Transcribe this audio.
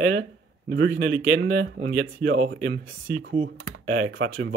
Wirklich eine Legende und jetzt hier auch im Siku, Quatsch, im